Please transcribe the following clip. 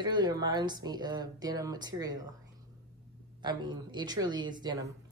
It really reminds me of denim material. I mean, it truly is denim.